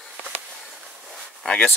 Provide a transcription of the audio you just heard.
I guess